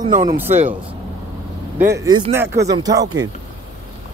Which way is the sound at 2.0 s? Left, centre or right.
Centre.